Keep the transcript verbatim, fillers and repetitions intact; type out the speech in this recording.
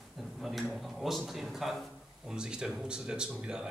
damit man den auch nach außen treten kann, um sich dann hochzusetzen und wieder rein.